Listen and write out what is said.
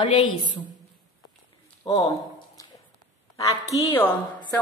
Olha isso. Ó. Aqui, ó, são